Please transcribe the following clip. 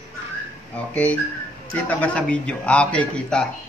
Okay. Kita ba sa video? Ah, okay, kita.